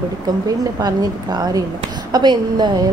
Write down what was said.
പിടിക്കും, പിന്നെ പറഞ്ഞിട്ട് കാര്യമില്ല. അപ്പോൾ എന്തായാലും.